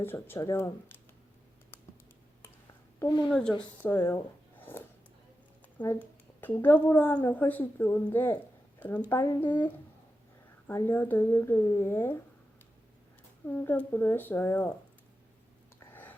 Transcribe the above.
저처럼. 또 무너졌어요. 두 겹으로 하면 훨씬 좋은데 저는 빨리 알려드리기 위해 한 겹으로 했어요.